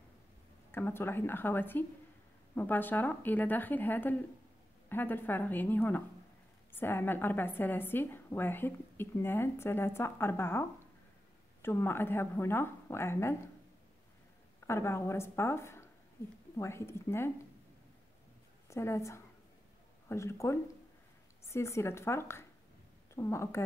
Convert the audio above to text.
كما تلاحظون أخواتي مباشرة إلى داخل هذا الفراغ، يعني هنا سأعمل 4 سلاسل، 1 2 3 4، ثم أذهب هنا وأعمل 4 غرز باف، 1 2 3، خرج الكل، سلسلة فرق، ثم أكرر.